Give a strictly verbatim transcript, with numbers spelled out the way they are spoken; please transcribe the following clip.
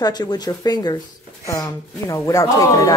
Touch it with your fingers, um, you know, without taking it out.